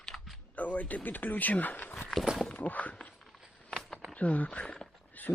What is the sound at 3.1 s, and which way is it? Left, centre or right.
Walk, centre.